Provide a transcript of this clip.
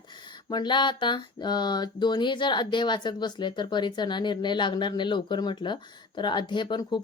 म्हटलं आता दोन्ही जर अध्याय वाचत बसले तर परीचा ना निर्णय लागणार नाही लवकर म्हटलं, तर अध्याय पण खूप.